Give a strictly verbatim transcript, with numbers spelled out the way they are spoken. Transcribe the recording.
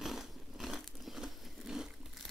(no speech)